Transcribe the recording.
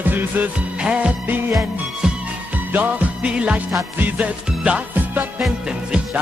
Süßes Happy End. Doch vielleicht hat sie selbst das verpennt, denn sicher.